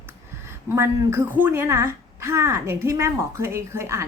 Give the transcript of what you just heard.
มันคือคู่นี้นะ ถ้าอย่างที่แม่หมอเคยอ่าน